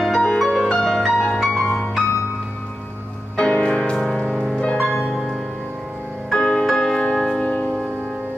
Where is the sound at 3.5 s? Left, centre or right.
Left.